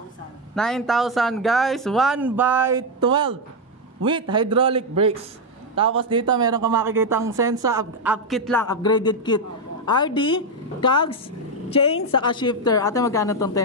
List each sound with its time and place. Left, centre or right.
0.6 s a woman's voice: centre